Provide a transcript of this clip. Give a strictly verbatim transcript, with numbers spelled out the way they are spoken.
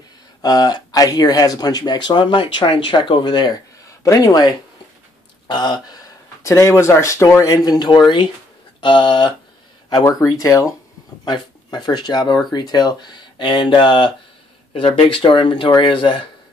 Uh, I hear has a punching bag, so I might try and trek over there. But anyway, uh, today was our store inventory. Uh, I work retail. My my first job, I work retail, and uh, there's our big store inventory is a.